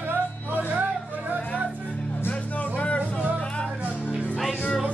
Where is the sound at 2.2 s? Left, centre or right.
Left.